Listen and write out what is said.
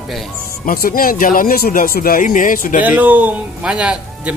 Maksudnya jalannya sudah ini ya, sudah belum banyak.